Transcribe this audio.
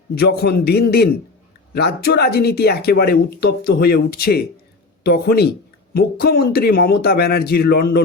যখন দিন দিন রাজ্য রাজনীতি একেবারে উত্তপ্ত হয়ে উঠছে, তখনই মুখ্যমন্ত্রী মমতা ব্যানার্জির লন্ডন।